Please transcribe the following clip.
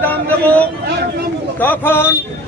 দাম দেব তখন।